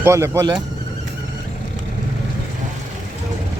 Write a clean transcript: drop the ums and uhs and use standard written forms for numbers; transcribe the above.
Pole pole.